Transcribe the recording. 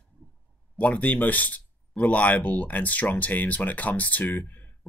One of the most reliable and strong teams when it comes to